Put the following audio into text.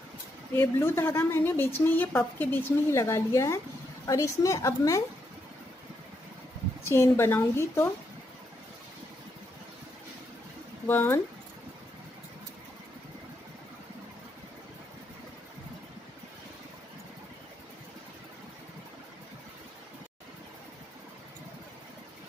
ये ब्लू धागा मैंने बीच में, ये पफ के बीच में ही लगा लिया है और इसमें अब मैं चेन बनाऊंगी। तो 1।